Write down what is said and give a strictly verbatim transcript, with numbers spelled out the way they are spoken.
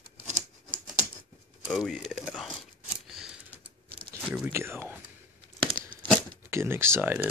Oh yeah. Here we go. Getting excited.